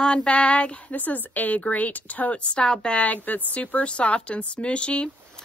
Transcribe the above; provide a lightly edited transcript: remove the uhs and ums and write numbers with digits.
Bag. This is a great tote style bag that's super soft and smooshy.